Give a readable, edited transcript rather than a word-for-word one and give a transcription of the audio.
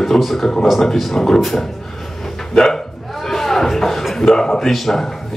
Труса, как у нас написано в группе. Да? Да, отлично.